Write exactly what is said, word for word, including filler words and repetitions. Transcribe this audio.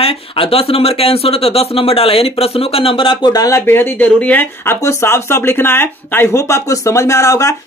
है और दस नंबर का आंसर है तो दस नंबर डाला, यानी प्रश्नों का नंबर आपको डालना बेहद ही जरूरी है। आपको साफ साफ लिखना है। I hope आपको समझ में आ रहा होगा।